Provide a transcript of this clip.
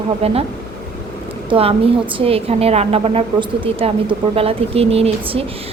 হবে না। তো আমি হচ্ছে এখানে রান্নাবান্নার প্রস্তুতিটা আমি দুপুরবেলা থেকেই নিয়ে নিচ্ছি।